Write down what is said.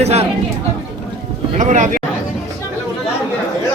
Sir.